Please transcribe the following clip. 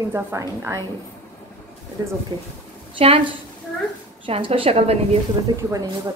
Things are fine. It is okay. Shreyansh का शक्ल बनी हुई है सुबह से, क्यों बनी हुई है?